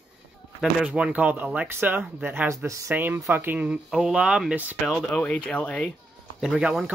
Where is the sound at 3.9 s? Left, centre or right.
Centre.